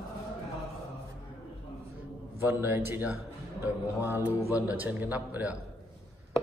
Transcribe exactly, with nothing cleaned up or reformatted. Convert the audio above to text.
Vân này anh chị nhá, được hoa lưu vân ở trên cái nắp đây ạ.